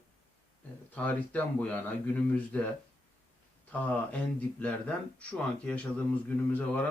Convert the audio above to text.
Tarihten bu yana günümüzde ta en diplerden şu anki yaşadığımız günümüze varan.